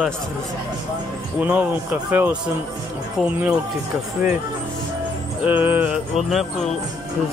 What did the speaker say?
U novom kafeu sam, Pol Milky kafe. Od nekog.